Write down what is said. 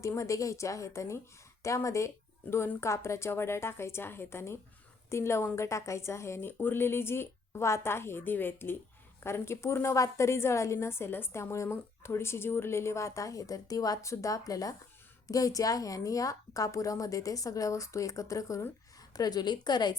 मध्ये घ्यायचे आहेत आणि त्यामध्ये 2 कापराच्या वड्या टाकायच्या आहेत आणि 3 लवंग टाकायचं आहे आणि उरलेली जी वात आहे दिव्यातली, कारण की पूर्ण वात तरी जळाली नसेलच, त्यामुळे मग थोडीशी जी उरलेली वात आहे तर ती वातसुद्धा आपल्याला घ्यायची आहे आणि या कापुरामध्ये ते सगळ्या वस्तू एकत्र करून प्रज्वलित करायचं.